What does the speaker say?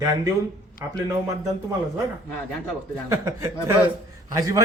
ध्यान देऊन आपले नऊ मतदान तुम्हालाच बरं का. हा, ध्यान ठेवा फक्त, ध्यान. बस. हाजी.